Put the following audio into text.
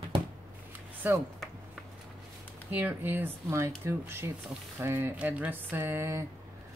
So here is my two sheets of address.